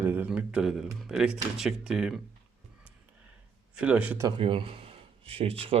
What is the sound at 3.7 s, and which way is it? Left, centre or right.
Speech, centre.